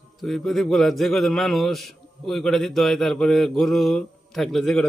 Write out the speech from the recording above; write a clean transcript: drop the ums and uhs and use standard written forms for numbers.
তো এই প্রদীপগুলা যে কজন মানুষ ওই কটা দিতে হয়, তারপরে গরু থাকলে যে কটা।